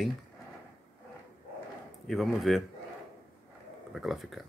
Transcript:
E vamos ver como é que ela fica.